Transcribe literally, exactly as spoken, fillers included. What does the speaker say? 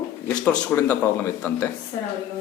ಎಷ್ಟು ವರ್ಷಗಳಿಂದ ಪ್ರಾಬ್ಲಮ್ ಇತ್ತಂತೆ? ಸರ್, ಅವರಿಗೆ.